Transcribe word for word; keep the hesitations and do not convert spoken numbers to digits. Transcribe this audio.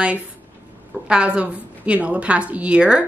Life as of, you know, the past year.